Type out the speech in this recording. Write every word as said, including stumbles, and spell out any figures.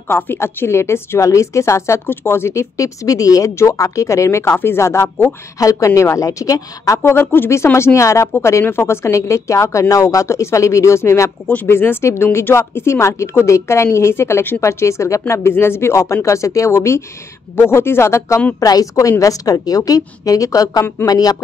काफ़ी अच्छी latest jewelleries के साथ साथ कुछ पॉजिटिव टिप्स भी दिए हैं जो आपके करियर में काफ़ी ज़्यादा आपको हेल्प करने वाला है। ठीक है, आपको अगर कुछ भी समझ नहीं आ रहा आपको करियर में फोकस करने के लिए क्या करना होगा, तो इस वाली वीडियोस में मैं आपको कुछ बिजनेस टिप दूंगी जो आप इसी मार्केट को देखकर एंड यहीं से कलेक्शन परचेज करके अपना बिजनेस भी ओपन कर सकते हैं, वो भी बहुत ही ज़्यादा कम प्राइस को इन्वेस्ट करके। ओके, यानी कि कम मनी आपका।